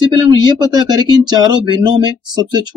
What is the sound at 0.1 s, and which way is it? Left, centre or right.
Speech, centre.